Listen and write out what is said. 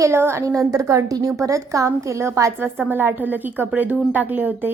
केलं आणि नंतर कंटिन्यू परत काम केलं. 5 वाजता मला आठवलं की कपडे धुवून टाकले होते.